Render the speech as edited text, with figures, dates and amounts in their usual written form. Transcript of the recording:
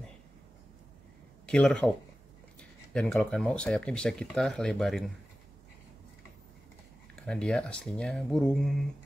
Killer Hawk. Dan kalau kalian mau sayapnya bisa kita lebarin karena dia aslinya burung.